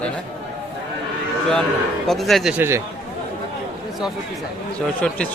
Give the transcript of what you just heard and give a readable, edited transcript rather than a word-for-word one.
তাই না? 54। কত চাইছে শেষে? 64 চাই। 64।